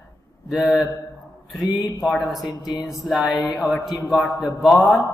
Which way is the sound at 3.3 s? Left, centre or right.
Left.